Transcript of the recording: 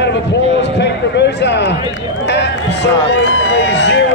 Round of applause, Pete Ragusa. Absolutely zero.